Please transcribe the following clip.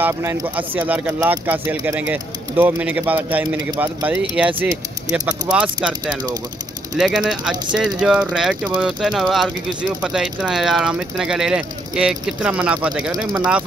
आपने इनको 80,000 का लाख का सेल करेंगे 2 महीने के बाद, 2.5 महीने के बाद। भाई ऐसी ये बकवास करते हैं लोग, लेकिन अच्छे जो रेट वो होता है ना, और किसी को पता है इतना है यार हम इतने का ले लें, ये कितना मुनाफा देगा। नहीं, मुनाफा।